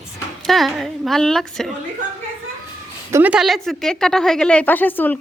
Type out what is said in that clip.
হ্যাঁ, ভালো লাগছে। তুমি তাহলে কেক কাটা হয়ে গেলে এই পাশে চুল।